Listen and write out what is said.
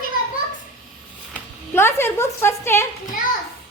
Close your books first. Close.